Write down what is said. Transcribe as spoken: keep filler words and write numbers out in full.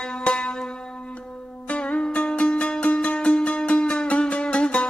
(no speech)